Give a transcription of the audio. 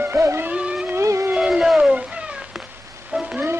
လို့။